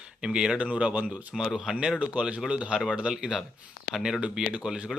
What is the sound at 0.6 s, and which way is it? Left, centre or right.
Speech, right.